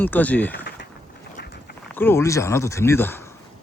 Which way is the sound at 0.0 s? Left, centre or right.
Centre.